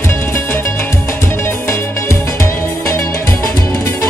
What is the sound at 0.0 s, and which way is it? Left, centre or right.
Music, left.